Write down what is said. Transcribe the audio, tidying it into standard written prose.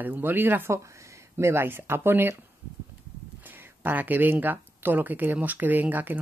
De un bolígrafo me vais a poner para que venga todo lo que queremos que venga, que